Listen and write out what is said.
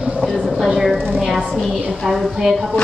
It was a pleasure when they asked me if I would play a couple.